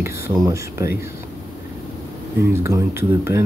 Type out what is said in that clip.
So much space, and he's going to the pen.